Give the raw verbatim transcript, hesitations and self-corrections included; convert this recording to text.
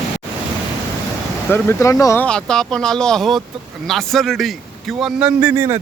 तर मित्रांनो, आता आपण आलो आहोत नासर्डी किंवा नंदिनी नदी.